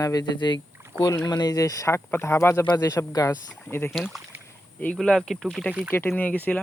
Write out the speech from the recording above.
এই যে কোল মানে এই যে শাক পাতা হাবা জাবা যেসব গাছ, এই দেখেন এইগুলো আর কি টুকিটাকি কেটে নিয়ে গেছিলাম।